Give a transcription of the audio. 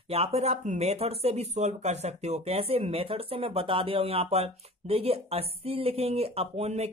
या फिर आप मेथड से भी सॉल्व कर सकते हो। कैसे मेथड से मैं बता दे रहा हूँ। यहाँ पर देखिए 80 लिखेंगे अपॉन में।